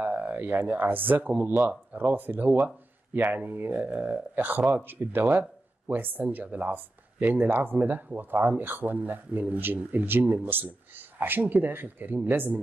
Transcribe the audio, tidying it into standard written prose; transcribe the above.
يعني أعزكم الله الروث اللي هو يعني إخراج الدواب، ويستنجى بالعظم، لأن العظم ده هو طعام إخواننا من الجن، الجن المسلم. عشان كده يا أخي الكريم لازم.